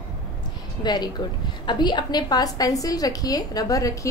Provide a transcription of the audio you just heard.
Very good. अभी अपने पास pencil रखिए, रबर रखिए।